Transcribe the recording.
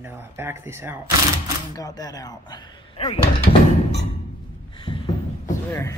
Back this out. I got that out. There we go. So there.